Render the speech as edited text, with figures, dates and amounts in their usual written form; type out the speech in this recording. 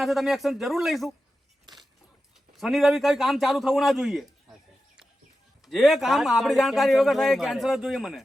તમે એક્શન જરૂર લઈશું. શનિ રવિ કઈ કામ ચાલુ થવું ના જોઈએ. જે કામ આપણી જાણકારી વગર થાય એ કેન્સલ જ જોઈએ મને.